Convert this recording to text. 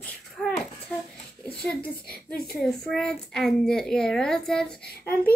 Subscribe. So share this video to your friends and your relatives and be.